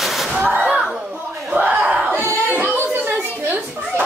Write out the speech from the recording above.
That wasn't as good.